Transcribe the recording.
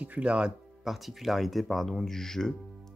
Particularité, pardon, du jeu.